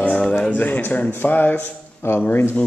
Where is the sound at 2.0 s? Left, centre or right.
Left.